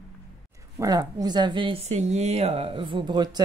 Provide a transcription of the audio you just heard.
Voilà, vous avez essayé vos bretelles.